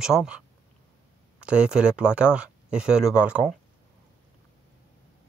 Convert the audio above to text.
Chambre حتى هي فيها les placards et فيها le balcon.